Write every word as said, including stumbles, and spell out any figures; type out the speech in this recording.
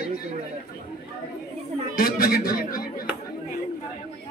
दोन पॉकेट.